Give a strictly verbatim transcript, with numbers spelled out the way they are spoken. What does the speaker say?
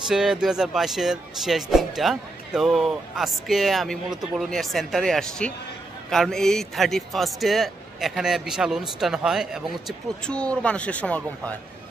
দুই হাজার বাইশের শেষ দিনটা। তো আজকে আমি মূলত বোলোনিয়ার সেন্টারে আসছি, কারণ এই থার্টি ফার্স্টে এখানে বিশাল অনুষ্ঠান হয় এবং হচ্ছে প্রচুর মানুষের সমাগম হয়।